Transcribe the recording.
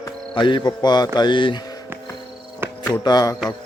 आई, पप्पा, ताई, छोटा काकू.